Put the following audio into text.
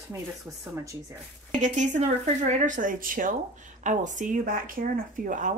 To me, this was so much easier. I get these in the refrigerator so they chill. I will see you back here in a few hours.